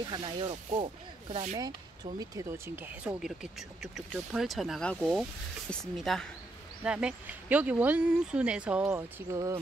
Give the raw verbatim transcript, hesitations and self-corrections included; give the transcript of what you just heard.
하나 열었고, 그 다음에 저 밑에도 지금 계속 이렇게 쭉쭉쭉쭉 펼쳐 나가고 있습니다. 그 다음에 여기 원순에서 지금.